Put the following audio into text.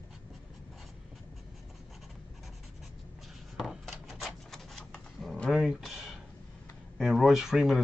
All right. And Royce Freeman.